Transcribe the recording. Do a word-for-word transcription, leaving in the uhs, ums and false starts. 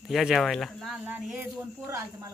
या जेवायला. लहान लहान हे दोन पोरं आले मला.